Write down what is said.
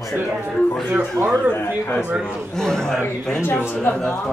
There are a few commercials. Reach out to the mom.